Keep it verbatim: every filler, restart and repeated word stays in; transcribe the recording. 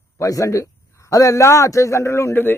പൈസ ഉണ്ട്. അതെല്ലാ അക്ഷയ സെന്ററിലും ഉണ്ട് ഇത്.